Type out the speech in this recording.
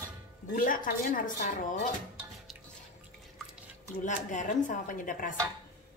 Gula kalian harus taruh. Gula, garam, sama penyedap rasa.